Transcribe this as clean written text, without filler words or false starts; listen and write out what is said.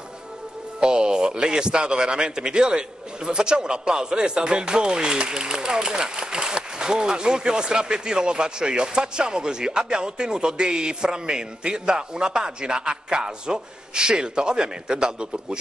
Oh, lei è stato veramente, mi dia, facciamo un applauso, lei è stato del voi. Straordinario. L'ultimo strappettino lo faccio io. Facciamo così, abbiamo ottenuto dei frammenti da una pagina a caso, scelta ovviamente dal dottor Cucci.